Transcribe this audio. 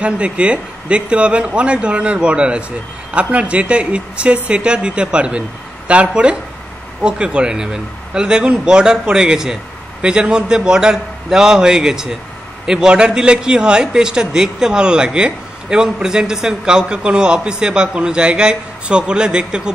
এখান থেকে দেখতে পাবেন অনেক ধরনের বর্ডার আছে, আপনার যেটা ইচ্ছে সেটা দিতে পারবেন। তারপরে ওকে করে নেবেন। তাহলে দেখুন বর্ডার পড়ে গেছে, পেজের মধ্যে বর্ডার দেওয়া হয়ে গেছে। এই বর্ডার দিলে কি হয়, পেজটা দেখতে ভালো লাগে এবং প্রেজেন্টেশন কাউকে কোনো অফিসে বা কোনো জায়গায় শো করলে দেখতে খুব।